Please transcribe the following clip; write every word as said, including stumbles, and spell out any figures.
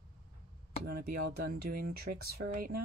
Do you wanna be all done doing tricks for right now?